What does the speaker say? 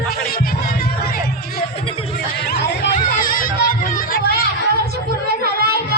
अरे काय झालं इथं? मुलीचं वय 18 वर्ष पूर्ण झालं आहे का?